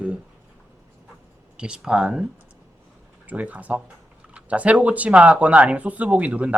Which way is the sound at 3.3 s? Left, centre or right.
Centre.